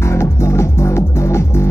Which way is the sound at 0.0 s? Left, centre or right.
Left.